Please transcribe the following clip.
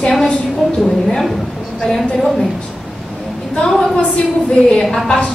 Sistemas de controle, né? Como eu falei anteriormente. Então, eu consigo ver a parte